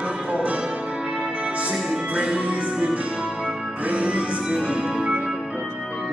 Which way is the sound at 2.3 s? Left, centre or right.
Right.